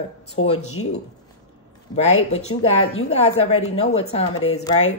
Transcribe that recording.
towards you, right? But you guys already know what time it is, right?